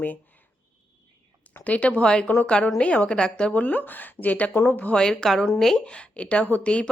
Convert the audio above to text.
তো এটা ভয়ের কোনো কারণ নেই। আমাকে ডাক্তার বলল যে এটা কোনো ভয়ের কারণ নেই, এটা হতেই।